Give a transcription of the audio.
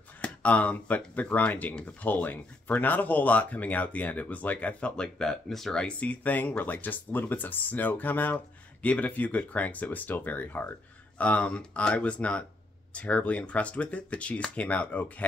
But the grinding, the pulling, for not a whole lot coming out at the end, it was like, I felt like that Mr. Icy thing where like just little bits of snow come out. Gave it a few good cranks, it was still very hard. I was not terribly impressed with it. The cheese came out okay.